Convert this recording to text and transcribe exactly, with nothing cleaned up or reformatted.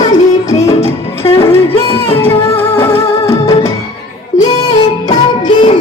से समझे ना ये।